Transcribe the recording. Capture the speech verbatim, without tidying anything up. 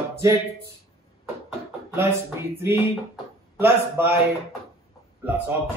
Subject plus V three plus by plus object.